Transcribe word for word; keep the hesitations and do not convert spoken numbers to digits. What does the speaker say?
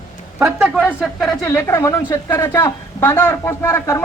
प्रत्येक वेळेस शेतकऱ्याचे लेकरं म्हणून शेतकऱ्याच्या बांधावर पोचणारा कर्म.